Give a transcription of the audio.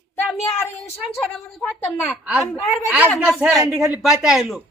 তা আমি আর এই সংসারের মধ্যে থাকতাম না, আমি বাইরে বাইরে আজকে স্যার খালি বাইতে আইলো।